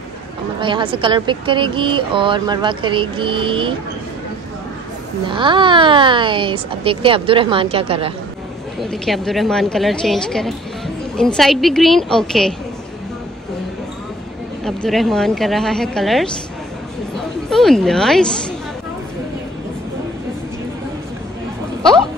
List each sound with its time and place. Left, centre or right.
0.6 s speech: centre
5.3 s speech: centre
8.8 s a woman's voice: centre
14.6 s a woman's voice: centre
17.5 s a woman's voice: centre